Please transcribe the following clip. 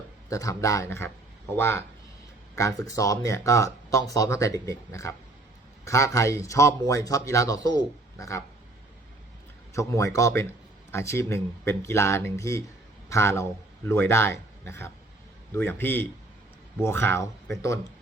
จะทำได้นะครับ เพราะว่าการฝึกซ้อมเนี่ยก็ต้องซ้อมตั้งแต่เด็ก ๆนะครับ ถ้าใครชอบมวยชอบกีฬาต่อสู้นะครับ ชกมวยก็เป็นอาชีพหนึ่งเป็นกีฬาหนึ่งที่พาเรารวยได้นะครับ ดูอย่างพี่บัวขาวเป็นต้น